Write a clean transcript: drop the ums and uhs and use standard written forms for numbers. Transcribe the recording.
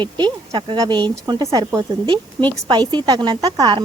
పెట్టి చక్కగా వేయించుకుంటే సరిపోతుంది. మీకు స్పైసీ తగినంత కారం.